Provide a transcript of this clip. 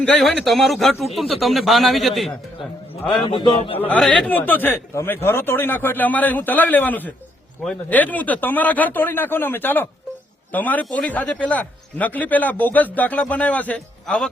ગઈ હોય ને, તમારું ઘર તૂટતું ને તો તમને ભાન આવી જતી. હવે મુદ્દો. અરે, એ જ મુદ્દો છે. તમે ઘરો તોડી નાખો એટલે અમારે હું ચલાવી લેવાનું છે? એ જ મુદ્દો. તમારા ઘર તોડી નાખો ને અમે ચાલો. તમારી પોલીસ આજે પેલા નકલી, પેલા બોગસ દાખલા બનાવ્યા છે. આવક.